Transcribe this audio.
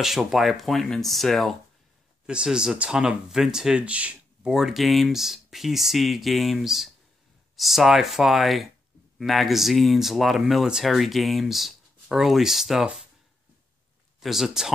Special by appointment sale. This is a ton of vintage board games, PC games, sci-fi magazines, a lot of military games, early stuff. There's a ton.